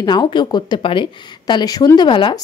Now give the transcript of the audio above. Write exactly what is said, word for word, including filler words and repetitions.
নাও কেউ করতে পারে, তাহলে সন্ধেবেলা।